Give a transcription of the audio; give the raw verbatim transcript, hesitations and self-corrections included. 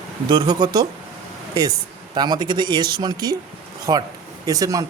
দৈর্ঘ্য কত? এস। তা আমাদের কিন্তু এস সমান কি? হট. এসের মান।